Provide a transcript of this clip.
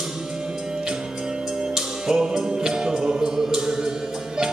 Of the Lord.